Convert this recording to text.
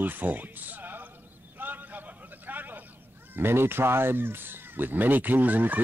Forts. Many tribes with many kings and queens.